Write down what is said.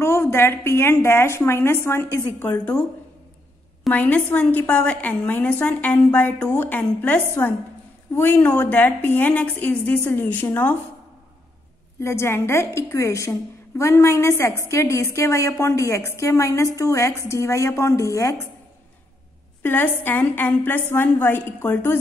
Prove that Pn dash minus 1 is equal to minus 1 ki power n minus 1 n by 2 n plus 1. We know that Pnx is the solution of Legendre equation 1 minus x k d square y upon dx k minus 2x dy upon dx plus n n plus 1 y equal to